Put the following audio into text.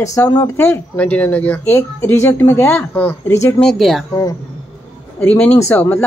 100 note थे, 99 आ गया। एक रिजेक्ट में गया, हाँ। रिजेक्ट में एक गया, हाँ। रिमेनिंग 100, मतलब।